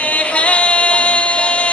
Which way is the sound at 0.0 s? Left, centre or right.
Left.